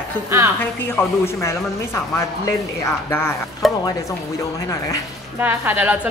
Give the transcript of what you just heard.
คือกูให้พี่เขาดูใช่ไหมแล้วมันไม่สามารถเล่น AR ได้อะเขาบอกว่าเดี๋ยวส่งวิดีโอมาให้หน่อยแล้วกัน ได้ค่ะ เดี๋ยวเราจะ